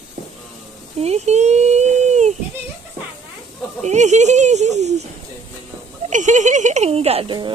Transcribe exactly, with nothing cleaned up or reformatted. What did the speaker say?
Hihi. Hihi. Enggak dong.